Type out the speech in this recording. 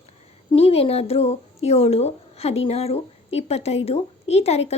ನೀವೇನಾದರೂ 7, 16, 25 ಈ ತಾರೀಕಲ್ಲಿ.